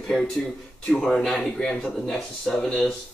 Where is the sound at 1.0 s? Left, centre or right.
Centre.